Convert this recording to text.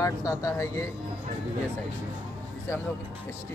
आता है ये साइड, जिसे हम लोग।